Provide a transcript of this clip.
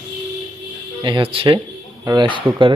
এই হচ্ছে রাইস কুকারের।